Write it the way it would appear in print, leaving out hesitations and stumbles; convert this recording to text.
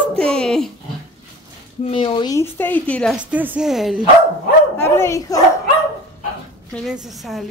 Me oíste y tiraste el... Abre, hijo. Miren, se salió.